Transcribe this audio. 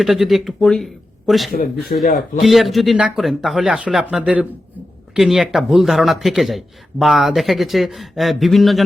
এটা যদি একটু পরিষ্কার বিষয়টা ক্লিয়ার যদি না করেন তাহলে আসলে আপনাদেরকে নিয়ে একটা ভুল ধারণা থেকে যায়, বা দেখা গেছে বিভিন্ন জন।